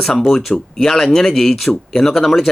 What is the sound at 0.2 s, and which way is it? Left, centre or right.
A man's voice, centre.